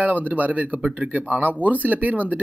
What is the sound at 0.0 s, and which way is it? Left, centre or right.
Speech, right.